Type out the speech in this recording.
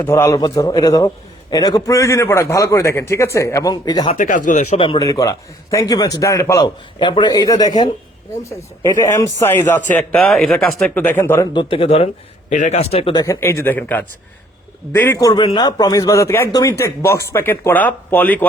ধরো, আলোর পর ধরো, এটা ধরো। এটা খুব প্রয়োজনীয় প্রোডাক্ট, ভালো করে দেখেন, ঠিক আছে? এবং এই যে হাতের কাজগুলো সব এমব্রয়ডারি করা। Thank you much. ডান, এটা ফালাও। এরপরে এইটা দেখেন, এটা এম সাইজ আছে একটা। এটার কাজটা একটু দেখেন, ধরেন দূর থেকে ধরেন, এটার কাজটা একটু দেখেন। এই যে দেখেন কাজ, দেরি করবেন না, প্রমিস বাজার থেকে একদম intact box packet করা, পলি।